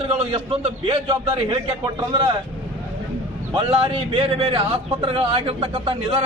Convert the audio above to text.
ಎಷ್ಟೊಂದು ಬೇಜವಾಬ್ದಾರಿ ಹೇಳಿಕೆ ಕೊಟ್ರಂದ್ರೆ, ಬಳ್ಳಾರಿ ಬೇರೆ ಬೇರೆ ಆಸ್ಪತ್ರೆಗಳಾಗಿರ್ತಕ್ಕಂಥ ನಿಧನ.